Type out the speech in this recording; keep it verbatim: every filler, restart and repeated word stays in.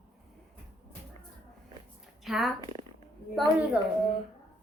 자, 뻥이고.